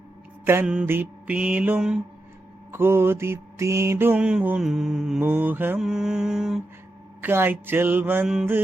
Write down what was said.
தந்திப்பிலும் கோதித்திடும் உன் முகம் காய்ச்சல் வந்து.